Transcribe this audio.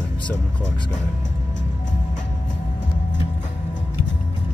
7 o'clock sky.